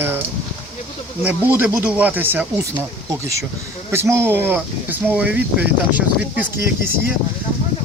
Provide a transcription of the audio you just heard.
Не буде будуватися усно поки що. Письмової відповіді, там щось відписки якісь є.